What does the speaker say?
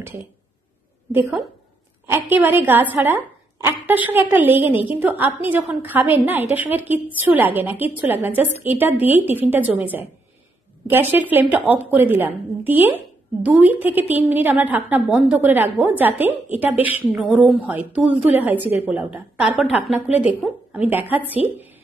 ওঠে। দেখুন একেবারে গা ছাড়া, একটার সঙ্গে একটা লেগে নেই, কিন্তু আপনি যখন খাবেন না এটার সঙ্গে কিচ্ছু লাগে না, কিচ্ছু লাগে না, জাস্ট এটা দিয়েই টিফিনটা জমে যায়। গ্যাসের ফ্লেমটা অফ করে দিলাম, দিয়ে 2 থেকে 3 মিনিট আমরা ঢাকনা বন্ধ করে রাখবো যাতে এটা বেশ নরম হয়, তুলতুলে হয় চিড়ের পোলাওটা। তারপর ঢাকনা খুলে দেখুন আমি দেখাচ্ছি।